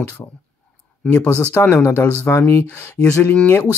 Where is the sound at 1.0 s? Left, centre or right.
Centre.